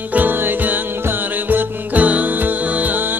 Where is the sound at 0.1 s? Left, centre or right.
Right.